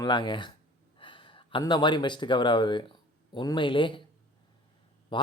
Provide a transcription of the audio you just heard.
பண்ணலாங்க. அந்த மாதிரி மெஸ்ட்டு கவர் ஆகுது உண்மையிலே.